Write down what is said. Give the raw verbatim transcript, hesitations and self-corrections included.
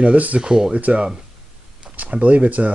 You know, this is a cool, it's a, I believe it's a